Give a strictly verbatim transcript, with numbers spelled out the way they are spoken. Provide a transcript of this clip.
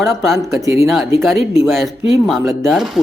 પ્રાંત કચેરીના અધિકારી, ડીવાયએસપી, મામલતદાર.